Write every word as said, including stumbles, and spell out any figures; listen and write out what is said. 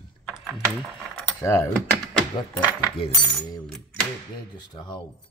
Mm-hmm. So, we've got that together there. They're, they're just to hold.